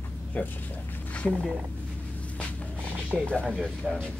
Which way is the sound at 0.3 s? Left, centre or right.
Left.